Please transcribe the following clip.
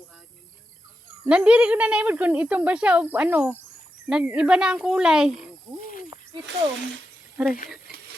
Nandiri ko na naimod kung itong ba siya o ano. Nag-iba na ang kulay. Ito. Aray.